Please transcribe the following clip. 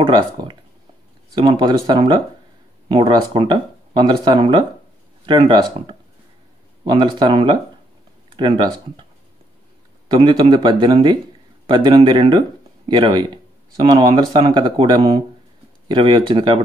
3 రాసుకోవాలి. సో మనం పదుల స్థానంలో 3 రాసుకుంటాం, వందల స్థానంలో 2 రాసుకుంటాం, వందల స్థానంలో 2 రాసుకుంటాం. 9 9 18, 18 2 20. సో మనం వందల స్థానం కదా కూడాము, 20 వచ్చింది కాబట్టి.